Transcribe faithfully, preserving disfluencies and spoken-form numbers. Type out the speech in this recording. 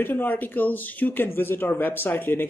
Written articles, you can visit our website Linux.